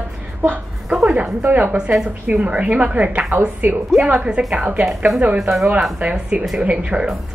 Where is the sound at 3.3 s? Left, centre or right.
Right.